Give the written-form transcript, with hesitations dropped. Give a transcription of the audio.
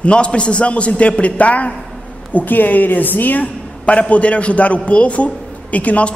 Nós precisamos interpretar o que é heresia para poder ajudar o povo e que nós